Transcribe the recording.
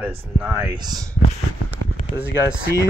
That is nice. As you guys see,